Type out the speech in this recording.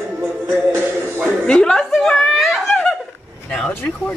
You lost the word. Now it's recording.